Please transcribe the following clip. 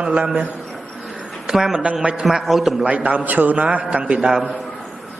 ឡាមានអាត្មាមិនដឹងមិនអាត្មាឲ្យតម្លៃដើមឈើណាតាំងពីដើម។